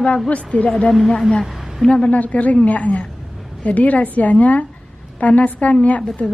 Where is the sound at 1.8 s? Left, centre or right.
Left.